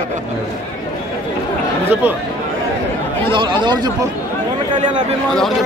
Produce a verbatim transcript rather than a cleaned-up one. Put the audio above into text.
చెప్పు, అది ఎవరు చెప్పు. పవన్ కళ్యాణ్ అభిమానులు.